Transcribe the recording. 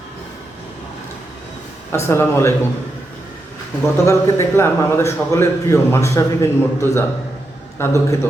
আসসালামু আলাইকুম। গতকালকে দেখলাম আমাদের সকলের প্রিয় মাশরাফি বিন মুর্তজা, না দুঃখিত,